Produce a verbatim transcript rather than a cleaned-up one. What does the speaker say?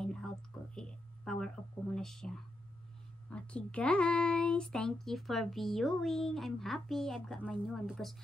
Out ko, power off ko muna siya. Okay guys, thank you for viewing. I'm happy I've got my new one because